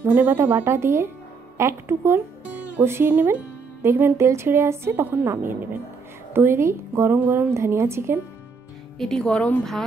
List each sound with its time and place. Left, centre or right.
0.0 s a woman's voice: right
7.2 s speech: right
7.5 s a woman's voice: right
8.9 s speech: centre